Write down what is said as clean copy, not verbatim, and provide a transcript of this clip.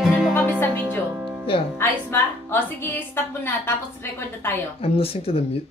Tignan mo kami sa video. Yeah. Ayos ba? O sige, stop mo na. Tapos record na tayo. I'm listening to the music.